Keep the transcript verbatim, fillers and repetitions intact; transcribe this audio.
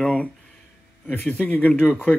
Don't. If you think you can do it quick,